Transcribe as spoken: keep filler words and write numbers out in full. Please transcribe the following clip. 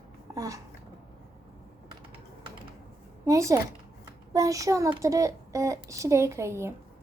Ah. Neyse. Ben şu anahtarı e, şuraya koyayım.